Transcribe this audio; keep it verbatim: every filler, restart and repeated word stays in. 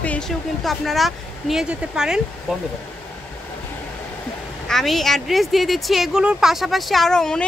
এসেও কিন্তু আপনারা নিয়ে যেতে পারেন। বন্ধ করেন। আমি অ্যাড্রেস দিয়ে দিচ্ছি। এগুলোর পাশাপাশি আরও অনেক।